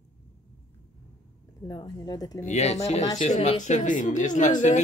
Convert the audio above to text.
לא, אני לא יודעת למי זה אומר משהו. יש מחשבים.